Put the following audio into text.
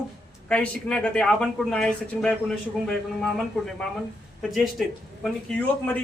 काही शिकण्यागत आहे. आबांकडून आहे, सचिन भाईकडून, शुभम भाईकडून, मामांकडून आहे. मामन तर ज्येष्ठ आहेत, पण एक युवकमध्ये.